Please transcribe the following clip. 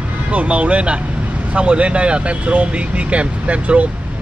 Đổi màu lên này. Xong rồi lên đây là tem chrome, đi kèm tem chrome.